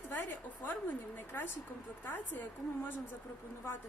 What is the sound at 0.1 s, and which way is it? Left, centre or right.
A woman's voice, left.